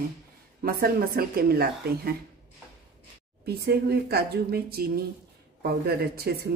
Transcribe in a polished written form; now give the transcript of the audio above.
Muscle muscle के मिलाते हैं। पीसे हुए काजू में चीनी पाउडर अच्छे से।